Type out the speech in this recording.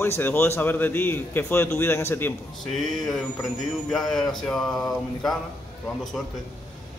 Y se dejó de saber de ti. ¿Qué fue de tu vida en ese tiempo? Sí, emprendí un viaje hacia Dominicana, probando suerte.